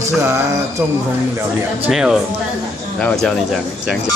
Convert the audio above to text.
是啊，中风了两次。没有，来我教你讲讲讲。